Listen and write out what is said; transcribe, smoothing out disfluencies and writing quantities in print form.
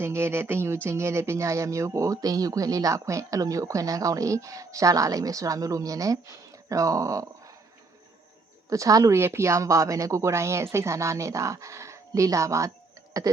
င်ခဲ့တဲ့သင်ယူချင်ခဲ့တဲ့ပညာရပ်မျိုးကိုသင်ယူခွင့်လေ့လာခွင့်အဲ့လိုမျိုးအခွင့်အလမ်းကောင်းတွေရလာလိမ့်မယ်ဆိုတာမျိုးလို့မြင်တယ်အဲ့တော့တခြားလူတွေရဲ့ဖိအားမပါဘဲနဲ့ကိုကိုယ်တိုင်ရဲ့စိတ်ဆန္ဒနဲ့ဒါလေ့လာပါ။